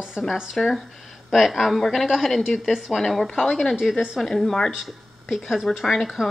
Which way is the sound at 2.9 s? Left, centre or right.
Centre.